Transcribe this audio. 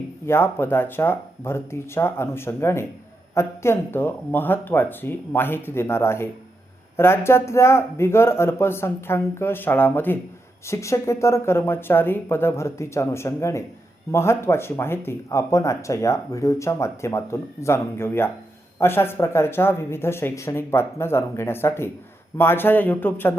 या पदाच्या भरतीच्या अनुषंगाने अत्यंत महत्त्वाची माहिती देणार आहे. राज्यातल्या बिगर अल्पसंख्याक शाळांमधील शिक्षकेतर कर्मचारी पदभरतीच्या अनुषंगाने महत्त्वाची माहिती आपण आजच्या या व्हिडिओच्या माध्यमातून जाणून घेऊया. अशाच प्रकारच्या विविध शैक्षणिक बातम्या जाणून घेण्यासाठी माझ्या या यूट्यूब चॅनल.